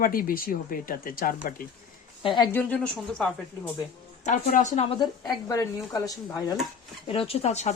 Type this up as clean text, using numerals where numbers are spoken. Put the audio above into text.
বাটি বেশি হবে এটাতে, 4 বাটি একজনের জন্য সুন্দর পারফেক্টলি হবে। তারপরে আসেন আমাদের একবারে new collection viral, এটা হচ্ছে তার সাথে।